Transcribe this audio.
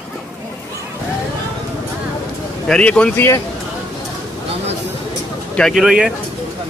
यार ये कौन सी है? क्या किलो ये?